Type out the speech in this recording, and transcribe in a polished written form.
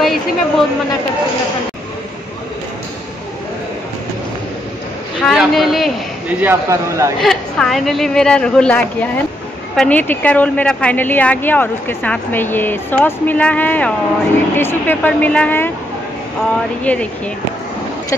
इसलिए मैं बहुत मना करती हूँ। फाइनली लीजिए आपका रोल आ गया। फाइनली मेरा रोल आ गया है। पनीर टिक्का रोल मेरा फाइनली आ गया और उसके साथ में ये सॉस मिला है और ये टिश्यू पेपर मिला है और ये देखिए। तो